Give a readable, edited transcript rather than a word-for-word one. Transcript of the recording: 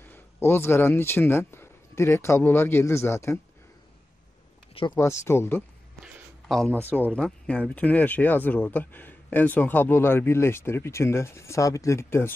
O ızgaranın içinden direkt kablolar geldi zaten. Çok basit oldu alması oradan. Yani bütün her şey hazır orada. En son kabloları birleştirip içinde sabitledikten